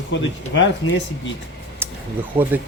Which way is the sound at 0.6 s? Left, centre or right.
Left.